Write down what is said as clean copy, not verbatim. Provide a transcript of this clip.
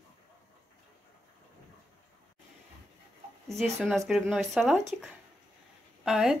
Здесь у нас грибной салатик, а это